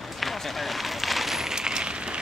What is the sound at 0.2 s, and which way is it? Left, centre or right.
Run, centre.